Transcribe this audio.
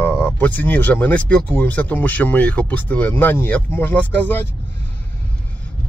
По ціні вже ми не спілкуємося, тому що ми їх опустили на нет, можна сказати.